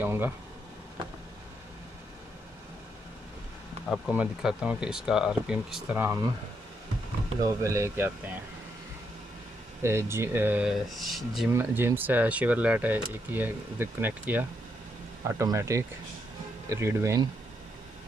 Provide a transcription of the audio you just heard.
आऊँगा। आपको मैं दिखाता हूँ कि इसका RPM किस तरह हम लो पे लेके आते हैं। जिम्स है, शिवरलेट है, एक ही है, इधर कनेक्ट किया, automatic read when.